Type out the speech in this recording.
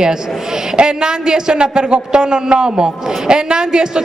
Ενάντια στον απεργοκτόνο νόμο, ενάντια στο